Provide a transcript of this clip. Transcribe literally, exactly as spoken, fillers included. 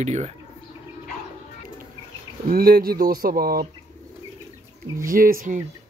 Video है। ले जी दोस्तों, आप ये इस।